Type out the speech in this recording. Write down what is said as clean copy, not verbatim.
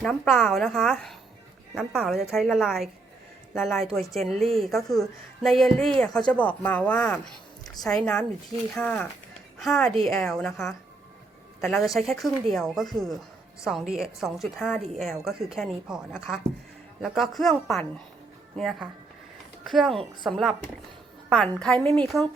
น้ำเปล่านะคะ น้ำเปล่าเราจะใช้ละลายตัวเจลลี่ก็คือในเยลลี่เขาจะบอกมาว่าใช้น้ำอยู่ที่ 5 5 dl นะคะ แต่เราจะใช้แค่ครึ่งเดียวก็คือ2 d 2.5 dl ก็คือแค่นี้พอนะคะ แล้วก็เครื่องปั่นเนี่ยนะคะ เครื่องสำหรับปั่นใครไม่มีเครื่อง